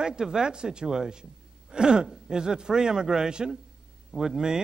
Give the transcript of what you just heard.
Effect of that situation is that free immigration would mean